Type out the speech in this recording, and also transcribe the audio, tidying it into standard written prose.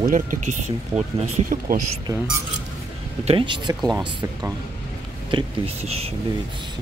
Колір такий симпотний. А скільки коштує? Ну, тренч — це класика. 3000, дивіться.